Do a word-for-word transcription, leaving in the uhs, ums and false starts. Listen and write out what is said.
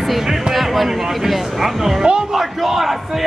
See, that one we could get. Oh my god, I see